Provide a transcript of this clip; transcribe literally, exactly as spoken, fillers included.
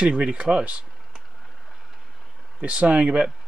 Really, really close. It's saying about